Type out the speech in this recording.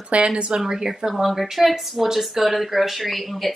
The plan is when we're here for longer trips, we'll just go to the grocery and get